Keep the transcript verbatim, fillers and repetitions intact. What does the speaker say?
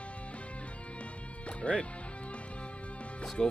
Alright. Let's go.